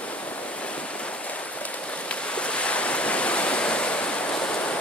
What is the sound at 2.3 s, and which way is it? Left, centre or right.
Waves, left.